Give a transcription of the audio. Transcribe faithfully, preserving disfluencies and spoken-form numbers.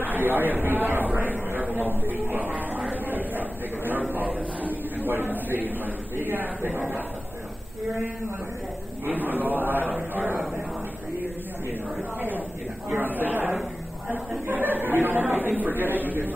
See, I have B twelve, several of them B twelve. Take a drug and vitamin C and vitamin D, take all that stuff too. Even with all that, I you know, you know, you're on fish oil. If you don't, if you forget it, you get.